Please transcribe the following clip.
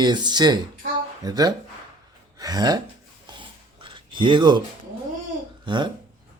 এসছে এটা? হ্যাঁ, কে গো? হ্যাঁ।